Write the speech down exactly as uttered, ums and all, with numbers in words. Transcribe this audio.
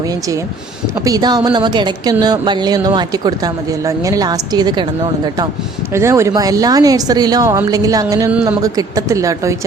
ചെയ്യും. അപ്പോൾ ഇതാവുമ്പോൾ നമുക്ക് ഇടയ്ക്കൊന്ന് വള്ളിയൊന്ന് മാറ്റി കൊടുത്താൽ മതിയല്ലോ. ഇങ്ങനെ ലാസ്റ്റ് ചെയ്ത് കിടന്നോളും കേട്ടോ. ഇത് ഒരു എല്ലാ നേഴ്സറിയിലോ അല്ലെങ്കിൽ അങ്ങനെയൊന്നും നമുക്ക് കിട്ടത്തില്ല കേട്ടോ ഈ.